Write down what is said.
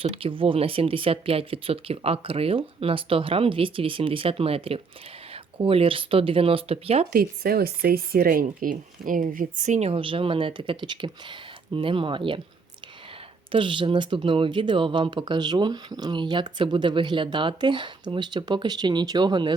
Вовна, 75% акрил, на 100 грам 280 метрів. Колір 195 – це ось цей сіренький. Від синього вже в мене етикеточки немає. Тож вже в наступному відео вам покажу, як це буде виглядати, тому що поки що нічого не